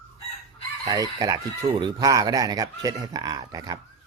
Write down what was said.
ใช้กระดาษทิชชู่หรือผ้าก็ได้นะครับ เช็ดให้สะอาดนะครับ